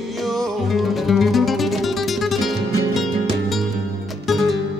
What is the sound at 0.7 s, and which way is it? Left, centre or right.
Music, centre.